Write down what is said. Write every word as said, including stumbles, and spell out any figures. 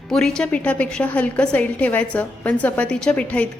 पुरीच्या पिठापेक्षा हलकं सैल ठेवायचं, पण चपातीच्या पिठा इतकं.